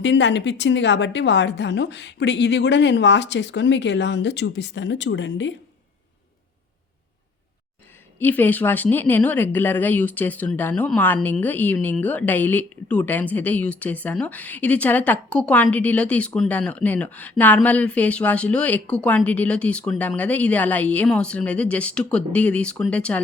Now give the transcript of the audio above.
అనిపించింది కాబట్టి వాడతాను. ఇప్పుడు ఇది కూడా నేను వాష్ చేసుకొని మీకు ఎలా ఉందో చూపిస్తాను, చూడండి. ఈ ఫేస్ వాష్ని నేను రెగ్యులర్గా యూజ్ చేస్తుంటాను. Morning, evening daily 2 times అయితే యూజ్ చేస్తాను. ఇది చాలా తక్కువ క్వాంటిటీలో తీసుకుంటాను నేను. నార్మల్ ఫేస్ వాష్లు ఎక్కువ క్వాంటిటీలో తీసుకుంటాం కదా, ఇది అలా ఏం అవసరం లేదు. జస్ట్ కొద్దిగా తీసుకుంటే చాలు.